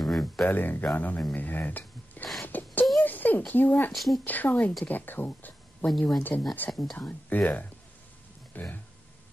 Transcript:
Rebellion going on in my head. Do you think you were actually trying to get caught when you went in that second time? Yeah. Yeah.